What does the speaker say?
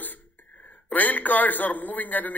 Rail cars are moving at an